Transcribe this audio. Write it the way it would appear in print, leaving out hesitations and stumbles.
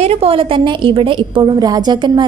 പോലെ തന്നെ ഇവിടെ ഇപ്പോഴും രാജാക്കന്മാർ.